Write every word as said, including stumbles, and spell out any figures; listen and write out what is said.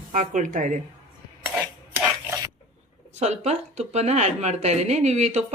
ಹಾಕ್ಕೊಳ್ತಾ ಇದ್ದೀನಿ. ಸ್ವಲ್ಪ ತುಪ್ಪನ ಆ್ಯಡ್ ಮಾಡ್ತಾ ಇದ್ದೀನಿ. ನೀವು ಈ ತುಪ್ಪ.